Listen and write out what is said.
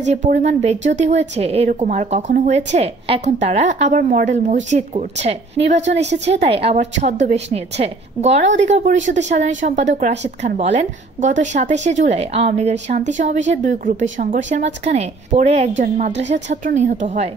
যে পরিমাণ বেজ্জতি হয়েছে এরকম আর কখনো হয়েছে? এখন তারা আবার মডেল মসজিদ করছে। নির্বাচন এসেছে, তাই আবার ছদ্মবেশ নিয়েছে। গণ অধিকার পরিষদের সাধারণ সম্পাদক রাশেদ খান বলেন, গত 27শে জুলাই আওয়ামী লীগের শান্তি সমাবেশে দুই গ্রুপের সংঘর্ষের মাঝখানে পড়ে একজন মাদ্রাসা ছাত্র নিহত হয়।